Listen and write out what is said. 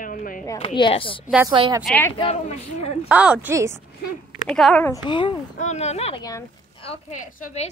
On my Yeah. Yes, that's why you have safety I got on my hand. Oh, jeez. It got on his hand. Oh no, not again. Okay, so basically.